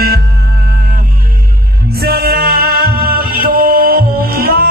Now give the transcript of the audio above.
Salatullah.